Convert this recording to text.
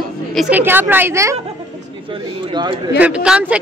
इसके क्या प्राइस है? कम से।